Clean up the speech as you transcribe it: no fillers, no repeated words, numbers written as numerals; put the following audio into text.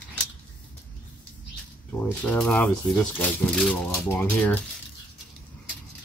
27. Obviously this guy's going to be a little oblong here.